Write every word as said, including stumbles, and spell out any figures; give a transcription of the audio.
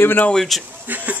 Even though we've.